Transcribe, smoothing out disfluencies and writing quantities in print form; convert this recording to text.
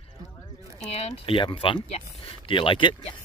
And? Are you having fun? Yes. Do you like it? Yes.